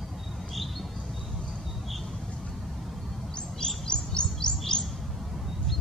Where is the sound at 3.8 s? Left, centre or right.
Left.